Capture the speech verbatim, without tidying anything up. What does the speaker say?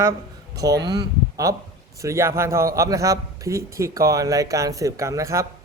ผมออฟสุริยาพานทองออฟนะครับ พิธีกรรายการสืบกรรมนะครับ